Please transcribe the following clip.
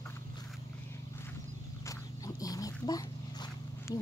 Ang init ba?